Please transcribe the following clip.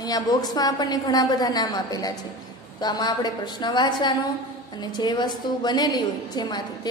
અહીંયા બોક્સમાં આપણને ઘણા બધા નામ આપેલા છે, તો આમાં આપણે પ્રશ્ન વાંચવાનો અને જે વસ્તુ બનેલી હોય જેમાંથી તે.